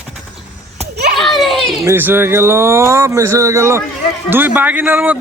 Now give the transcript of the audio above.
Miss হয়ে গেল, miss হয়ে গেল। দুই বাগিনার মধ্যে।